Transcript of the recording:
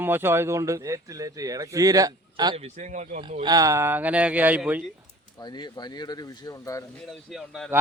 മോശമായതുകൊണ്ട് late late ഇടയ്ക്ക് ചീര. ചെറിയ വിഷയങ്ങളൊക്കെ വന്നു പോയി. അങ്ങനെയൊക്കെ ആയിപ്പോയി. പനിയുടെ ഒരു വിഷയം ഉണ്ടായിരുന്നു. പനിയുടെ വിഷയം ഉണ്ടായിരുന്നു.